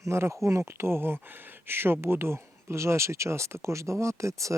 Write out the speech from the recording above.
На рахунок того, що буду в ближайший час також давати, це